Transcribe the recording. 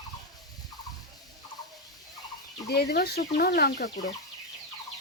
দিয়ে দেবো শুকনো লঙ্কা গুঁড়ো।